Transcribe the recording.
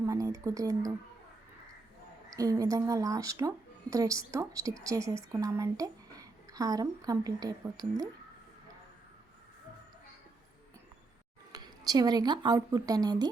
అనేది కుదిరిందో. ఈ విధంగా లాస్ట్లో థ్రెడ్స్తో స్టిక్ చేసేసుకున్నామంటే హారం కంప్లీట్ అయిపోతుంది. చివరిగా అవుట్పుట్ అనేది.